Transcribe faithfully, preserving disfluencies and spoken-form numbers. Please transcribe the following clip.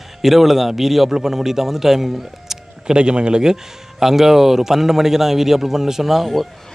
இரவில் தான் video upload பண்ண முடியும் தான் வந்து டைம் கிடைக்கும் எங்களுக்கு. அங்கே ஒரு பன்னெண்டு மணிக்கு நான் வீடியோ அப்லோட் பண்ண சொன்னால்.